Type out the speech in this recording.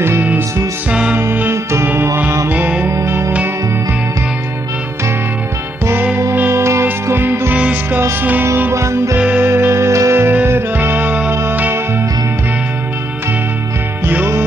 En su santo amor os conduzca su bandera.